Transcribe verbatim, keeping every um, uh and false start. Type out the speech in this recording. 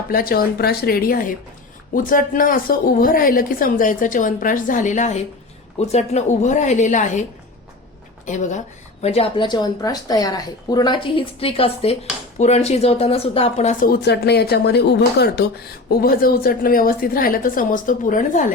आपला च्यवनप्राश रेडी आहे. उचटणं असं उभं राहिलं की समजायचं च्यवनप्राश झालेला आहे. उचटणं उभं राहिलेलं आहे, हे बघा, म्हणजे आपला च्यवनप्राश तयार आहे. पुरणाची हीच ट्रिक असते. पुरण शिजवताना सुद्धा आपण असं उचटणं याच्यामध्ये उभं करतो. उभं जर उचटणं व्यवस्थित राहिलं तर समजतो पुरण झालंय.